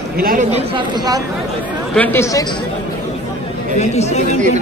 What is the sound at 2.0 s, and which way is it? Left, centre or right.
Speech, centre.